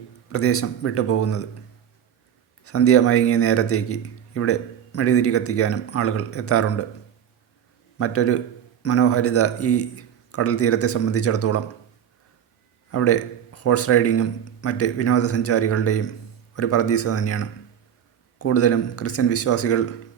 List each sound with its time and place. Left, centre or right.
0.3 s a man's voice: left
2.6 s a man's voice: left
7.9 s a man's voice: left
12.9 s a man's voice: left